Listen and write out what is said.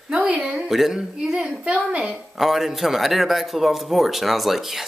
No, you didn't. We didn't? You didn't film it. Oh, I didn't film it. I did a backflip off the porch, and I was like, yes.